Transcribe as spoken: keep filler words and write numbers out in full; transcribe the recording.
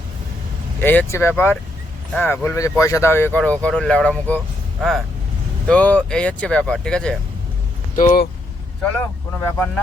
এই হচ্ছে ব্যাপার। হ্যাঁ, বলবে যে পয়সা দাও, এ করো ও করো, লেওড়া মুখো। হ্যাঁ, তো এই হচ্ছে ব্যাপার, ঠিক আছে? তো চলো, কোনো ব্যাপার না।